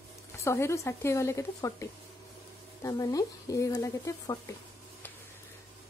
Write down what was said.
100ରୁ 60 ଗଲେ କେତେ? 40। ତାମାନେ ଇଏ ଗଲା କେତେ? 40।